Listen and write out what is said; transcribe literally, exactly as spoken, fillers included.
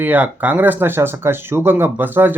ಕಾಂಗ್ರೆಸ್ನ ಶಾಸಕ ಶಿವಗಂಗಾ ಬಸವರಾಜ್.